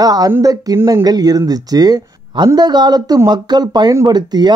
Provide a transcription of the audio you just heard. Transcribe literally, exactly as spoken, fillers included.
அந்த கிண்ணங்கள் இருந்துச்சு. அந்த காலத்து மக்கள் பயன்படுத்திய.